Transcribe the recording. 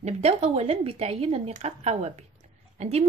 نبدأ أولا بتعيين النقاط A و B. عندي.